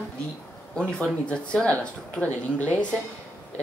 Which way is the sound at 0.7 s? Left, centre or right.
Centre.